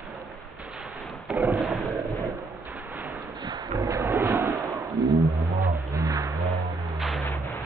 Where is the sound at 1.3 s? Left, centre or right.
Centre.